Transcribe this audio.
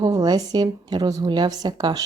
В Лесі розгулявся кашель.